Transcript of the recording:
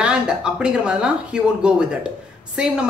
Brand அப்படிங்கிற மாதிரிலாம் he won't go with that. Same நம்ம.